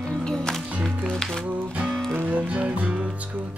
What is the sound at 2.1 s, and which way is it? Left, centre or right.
Music, right.